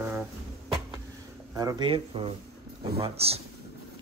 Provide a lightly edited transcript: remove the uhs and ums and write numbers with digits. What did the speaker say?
That'll be it for the mutts.